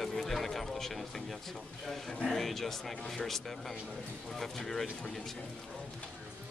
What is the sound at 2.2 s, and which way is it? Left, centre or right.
Speech, centre.